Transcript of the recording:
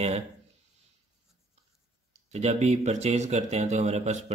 हैं। तो जब भी परचेज़ करते हैं तो हमारे पास।